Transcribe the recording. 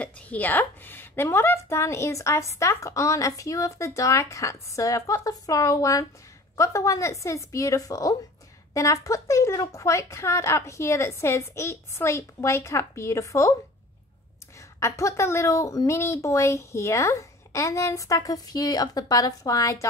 Here. Then what I've done is I've stuck on a few of the die cuts. So I've got the floral one, got the one that says beautiful. Then I've put the little quote card up here that says eat, sleep, wake up beautiful. I put the little mini boy here and then stuck a few of the butterfly